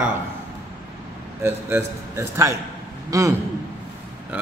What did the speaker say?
That's tight.